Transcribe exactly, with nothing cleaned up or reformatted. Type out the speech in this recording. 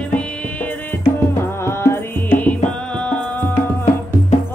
वीर तुम्हारी माँ।